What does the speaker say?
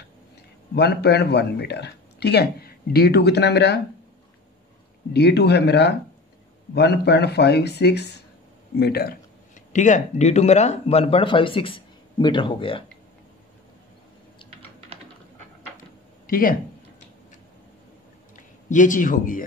1.1 metre, ठीक है। D2 कितना मेरा, D2 है मेरा 1.56 मीटर, ठीक है। D2 मेरा 1.56 मीटर हो गया, ठीक है। ये चीज़ हो गई है।